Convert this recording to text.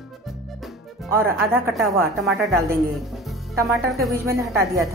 और आधा कटा हुआ टमाटर डाल देंगे। टमाटर के बीज मैंने हटा दिया था।